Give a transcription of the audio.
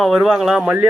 வருவாங்களா? மல்லி.